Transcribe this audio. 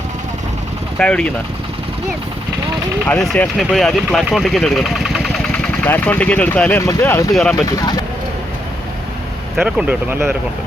ചായ കുടിക്കുന്ന ആദ്യം സ്റ്റേഷനിൽ പോയി ആദ്യം പ്ലാറ്റ്ഫോം ടിക്കറ്റ് എടുക്കണം. പ്ലാറ്റ്ഫോം ടിക്കറ്റ് എടുത്താലേ നമുക്ക് അകത്ത് കയറാൻ പറ്റൂ. തിരക്കുണ്ട് കേട്ടോ, നല്ല തിരക്കുണ്ട്.